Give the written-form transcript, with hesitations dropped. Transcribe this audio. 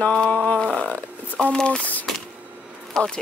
No, it's almost, I'll take.